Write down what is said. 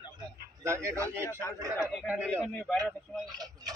এখানে বাইরে সবসময়।